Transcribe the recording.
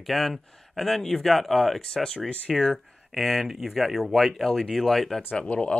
Again. And then you've got accessories here, and you've got your white LED light. That's that little